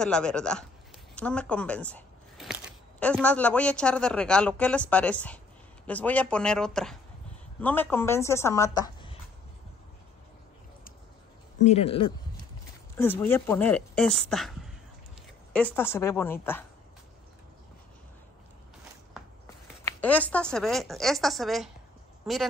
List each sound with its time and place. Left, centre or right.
0.0 s a woman's voice: centre
11.6 s a woman's voice: centre
12.9 s speech: centre
15.5 s a woman's voice: centre
19.8 s speech: centre